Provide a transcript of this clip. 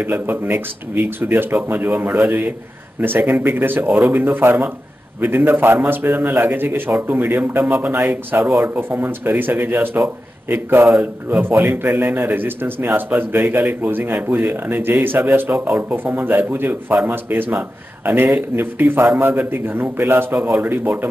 લગભગ next week સુધી આ સ્ટોકમાં જોવા મળવા જોઈએ. અને સેકન્ડ પિક રહેશે Aurobindo pharma. Within the pharma space અમને લાગે છે કે short to medium ટર્મમાં પણ આ એક સારું આઉટ પરફોર્મન્સ કરી શકે છે. આ સ્ટોક એક ફોલિંગ ટ્રેન્ડ લાઇનના રેઝિસ્ટન્સની આસપાસ ગઈકાલે ક્લોઝિંગ આપ્યું છે અને જે હિસાબે આ stock out performance આપ્યું છે ફાર્મા સ્પેસમાં અને નિફ્ટી ફાર્મા કરતી ઘણું પહેલા stock already bottom.